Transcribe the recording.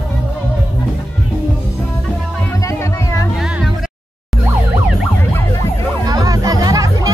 Awas, Azara sini.